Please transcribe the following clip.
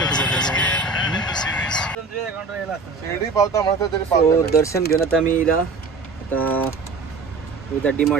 शिर्डी पावता म्हणत तरी. सो दर्शन घेऊन आता आमी येयला, आता वयता डिमार्ट.